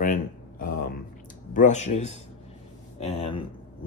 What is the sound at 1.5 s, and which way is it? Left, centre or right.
Speech, centre.